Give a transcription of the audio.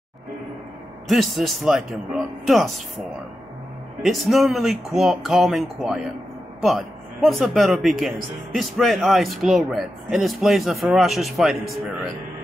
This is Lycanrock, Dust form. It's normally calm and quiet, but once the battle begins, his red eyes glow red and displays a ferocious fighting spirit.